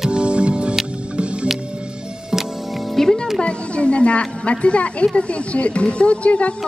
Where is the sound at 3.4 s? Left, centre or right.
Left.